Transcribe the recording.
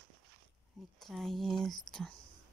Y trae esto.